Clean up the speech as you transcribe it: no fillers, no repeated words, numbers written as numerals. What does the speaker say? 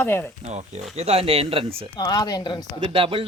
അതെ അതെ. Okay okay, ഇതാ അതിന്റെ എൻട്രൻസ്. അതെ, എൻട്രൻസ്. ഇത് ഡബിൾ.